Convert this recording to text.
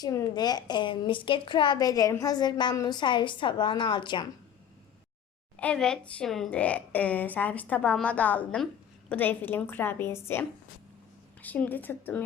Şimdi misket kurabiyelerim hazır. Ben bunu servis tabağına alacağım. Evet, şimdi servis tabağıma da aldım. Bu da Efil'in kurabiyesi. Şimdi tadım.